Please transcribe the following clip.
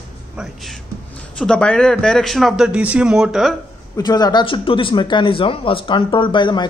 Right. So the direction of the DC motor which was attached to this mechanism was controlled by the